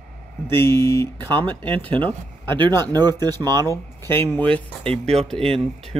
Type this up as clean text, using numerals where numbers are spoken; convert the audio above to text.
The Comet antenna. I do not know if this model came with a built-in